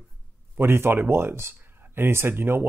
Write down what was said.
what he thought it was. And he said, you know what?